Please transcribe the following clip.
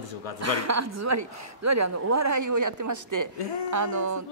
でしょうか、ズバリ。ズバリ、ズバリお笑いをやってまして、